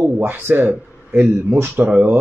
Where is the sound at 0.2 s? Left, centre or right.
Right.